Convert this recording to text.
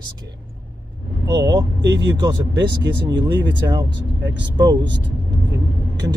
Biscuit. Or if you've got a biscuit and you leave it out exposed in